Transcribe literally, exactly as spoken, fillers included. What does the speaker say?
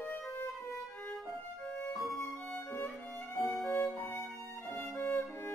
(no speech)